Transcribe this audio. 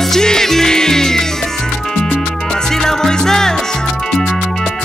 Chipis. Vacila Moisés.